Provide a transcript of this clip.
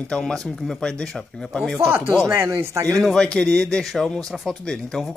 O máximo que meu pai deixar, porque meu pai é meio tatu bola, né, no Instagram. Ele não vai querer deixar eu mostrar a foto dele. Então eu vou